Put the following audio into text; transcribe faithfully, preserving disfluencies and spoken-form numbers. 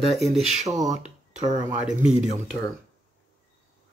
In the short term or the medium term.